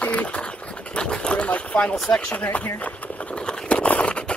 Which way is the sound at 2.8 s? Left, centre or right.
Left.